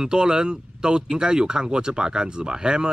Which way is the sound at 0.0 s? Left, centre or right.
Centre.